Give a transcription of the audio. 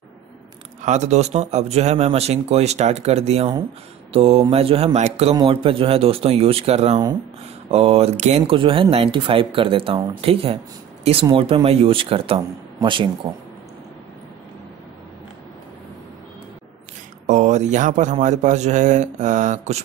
हाँ तो दोस्तों अब जो है मैं मशीन को स्टार्ट कर दिया हूँ। तो मैं जो है माइक्रो मोड पे जो है दोस्तों यूज कर रहा हूँ और गेन को जो है 95 कर देता हूँ, ठीक है। इस मोड पे मैं यूज करता हूँ मशीन को। और यहाँ पर हमारे पास जो है कुछ